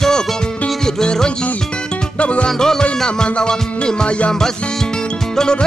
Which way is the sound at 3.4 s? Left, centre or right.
Left.